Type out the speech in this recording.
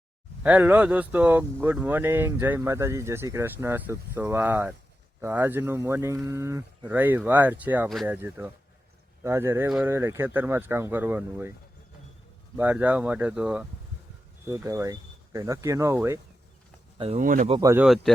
Hello દોસ્તો, good morning, જય માતાજી, જય શ્રી કૃષ્ણ, શુભ સવાર. તો આજનું મોર્નિંગ રવિવાર છે આપણે આજે. તો આજે રવિવાર હોય એટલે ખેતરમાં જ કામ કરવાનું હોય. બહાર જવા માટે તો શું કહેવાય, કંઈ નક્કી ન હોય. હું અને પપ્પા જો અત્યારે.